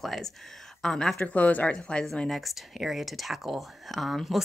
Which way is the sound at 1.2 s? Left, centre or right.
Left.